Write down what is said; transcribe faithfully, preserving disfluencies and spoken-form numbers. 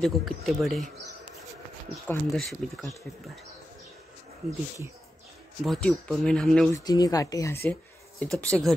देखो कितने बड़े, उसको अंदर से भी दिखाता हूँ एक बार। देखिए बहुत ही ऊपर में हमने उस दिन ही काटे यहाँ से, तब से घर।